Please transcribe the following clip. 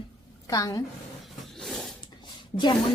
Kang jamun.